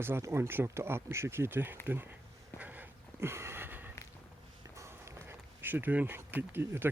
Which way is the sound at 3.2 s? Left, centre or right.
Right.